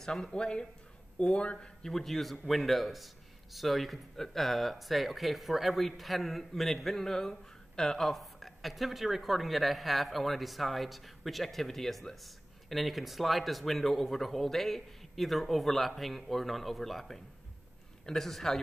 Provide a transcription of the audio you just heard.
Some way, or you would use windows. So you could say, okay, for every 10-minute window of activity recording that I have, I want to decide which activity is this. And then you can slide this window over the whole day, either overlapping or non-overlapping. And this is how you